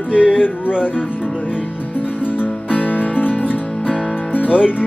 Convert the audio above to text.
Dead riders lay. A